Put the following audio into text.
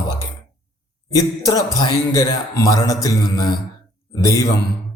വാക്യം. ഇത്ര ഭയങ്കര മരണത്തിൽ നിന്ന് ദൈവം